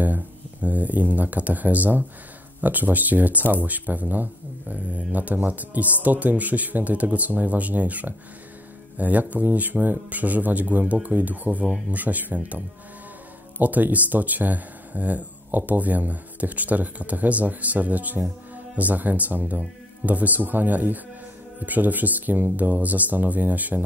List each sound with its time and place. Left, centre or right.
0.0 s speech: right
13.6 s speech: right